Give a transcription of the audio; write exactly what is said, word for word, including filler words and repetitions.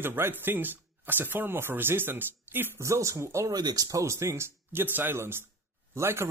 The right things as a form of resistance if those who already expose things get silenced. Like a